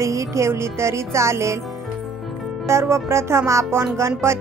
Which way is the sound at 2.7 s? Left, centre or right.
Right.